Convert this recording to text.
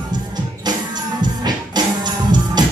(no speech)